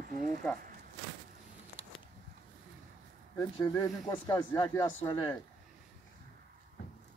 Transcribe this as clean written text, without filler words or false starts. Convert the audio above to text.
Duka. Endleleni inkosikazi yakhe yasweleka.